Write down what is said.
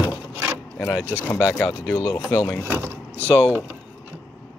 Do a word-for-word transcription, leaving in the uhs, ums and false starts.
And I just come back out to do a little filming. So.